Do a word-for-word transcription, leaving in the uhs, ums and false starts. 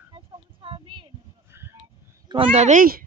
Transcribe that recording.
Go on, Daddy.